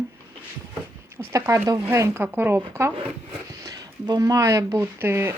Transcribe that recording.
Ось така довгенька коробка, бо має бути.